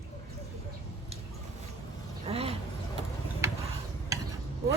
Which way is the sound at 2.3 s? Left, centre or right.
Centre.